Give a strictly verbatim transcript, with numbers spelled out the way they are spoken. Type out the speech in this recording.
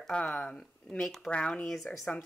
Um, make brownies or something.